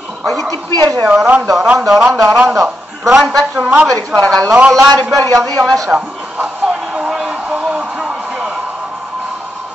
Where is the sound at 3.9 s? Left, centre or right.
Centre.